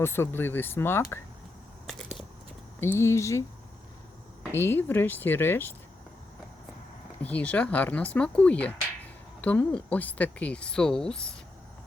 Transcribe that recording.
Особливий смак їжі. І, врешті-решт, їжа гарно смакує. Тому ось такий соус.